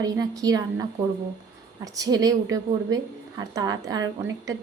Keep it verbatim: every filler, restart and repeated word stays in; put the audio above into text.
পারি না কী রান্না করব। আর ছেলে উঠে পড়বে, আর তাড়া আর অনেকটা।